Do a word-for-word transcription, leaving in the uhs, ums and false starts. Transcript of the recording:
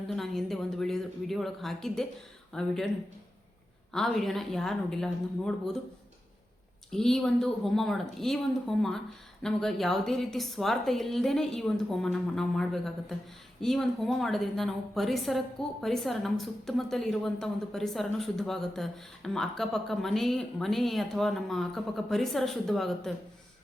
ನಾನು ಹಿಂದೆ ಒಂದು ವಿಡಿಯೋ ವಿಡಿಯೋ ಒಳಗೆ ಹಾಕಿದ್ದೆ. ಆ ವಿಡಿಯೋನ ಆ ವಿಡಿಯೋನ ಯಾರು ನೋಡಿಲ್ಲ ಅದನ್ನ ನೋಡ್ಬೋದು. ಈ ಒಂದು ಹೋಮ ಮಾಡೋದು, ಈ ಒಂದು ಹೋಮ ನಮಗೆ ಯಾವುದೇ ರೀತಿ ಸ್ವಾರ್ಥ ಇಲ್ಲದೇ ಈ ಒಂದು ಹೋಮ ನಮ್ಮ ನಾವು ಮಾಡಬೇಕಾಗತ್ತೆ. ಈ ಒಂದು ಹೋಮ ಮಾಡೋದ್ರಿಂದ ನಾವು ಪರಿಸರಕ್ಕೂ, ಪರಿಸರ ನಮ್ಮ ಸುತ್ತಮುತ್ತಲು ಇರುವಂಥ ಒಂದು ಪರಿಸರನೂ ಶುದ್ಧವಾಗುತ್ತೆ. ನಮ್ಮ ಅಕ್ಕಪಕ್ಕ ಮನೆ ಮನೆ ಅಥವಾ ನಮ್ಮ ಅಕ್ಕಪಕ್ಕ ಪರಿಸರ ಶುದ್ಧವಾಗುತ್ತೆ.